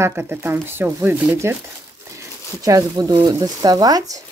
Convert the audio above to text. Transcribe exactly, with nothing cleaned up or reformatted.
Так это там все выглядит. Сейчас буду доставать.